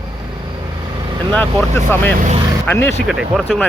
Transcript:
എന്നാൽ കുറച്ച് സമയം അന്വേഷിക്കട്ടെ, കുറച്ചും കൂടെ.